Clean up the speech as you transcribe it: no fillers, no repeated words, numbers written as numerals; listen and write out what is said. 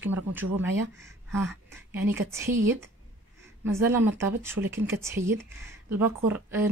كما راكم تشوفوا معايا، ها يعني كتحيد، مازال ما طابتش ولكن كتحيد الباكور.